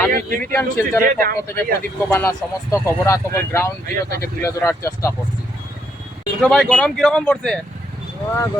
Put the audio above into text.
আমি টিভি 10 শিলচরের পক্ষ থেকে প্রদীপ কোবানা সমস্ত খবরাখবর গ্রাউন্ড জিরো থেকে তুলে ধরার চেষ্টা করছি। ছোট ভাই, গরম কিরকম পড়ছে?